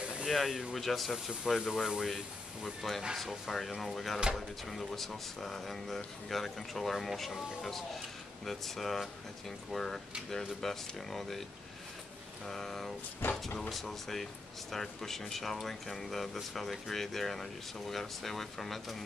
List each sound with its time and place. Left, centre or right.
0.2 s speech: centre
1.4 s speech: centre
2.1 s speech: centre
12.4 s speech: centre
13.2 s speech: left
13.6 s speech: centre